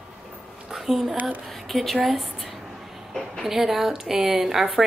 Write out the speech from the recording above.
Clean up, get dressed, and head out. And our friend